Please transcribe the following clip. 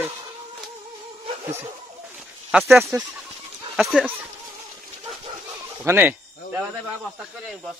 আস্তে আস্তে আস্তে আস্তে ওখানে।